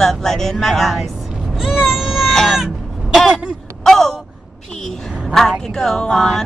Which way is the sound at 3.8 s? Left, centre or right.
Centre.